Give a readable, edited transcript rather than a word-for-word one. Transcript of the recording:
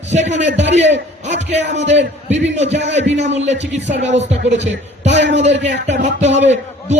সেখানে দাঁড়িয়ে আজকে আমাদের বিভিন্ন জায়গায় বিনামূল্যে চিকিৎসার ব্যবস্থা করেছে। তাই আমাদেরকে একটা ভাবতে হবে।